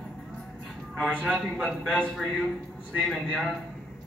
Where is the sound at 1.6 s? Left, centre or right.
Centre.